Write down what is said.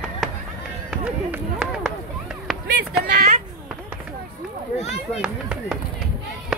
Mr. Max. Where's the same?